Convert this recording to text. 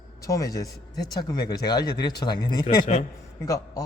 처음에 이제 세차 금액을 제가 알려드렸죠, 당연히. 그렇죠. 그러니까.